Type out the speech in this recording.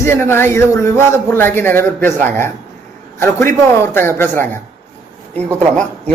என்னன்னா, இதை ஒரு விவாத பொருளாக்கி நிறைய பேர் பேசுகிறாங்க. அதில் குறிப்பாக ஒருத்தங்க பேசுகிறாங்க. இங்கே குத்தலாமா? இங்கே.